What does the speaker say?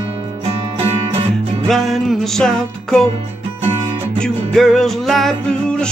Riding in South Dakota, two girls light blue to.